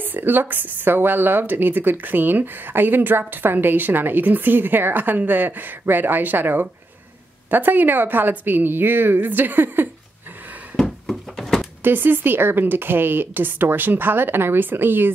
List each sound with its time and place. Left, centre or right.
0.0 s speech: right
11.1 s a sound: centre
11.8 s speech: right